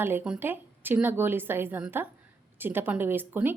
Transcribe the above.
లేకుంటే చిన్న గోలీ సైజ్ అంతా చింతపండు వేసుకొని.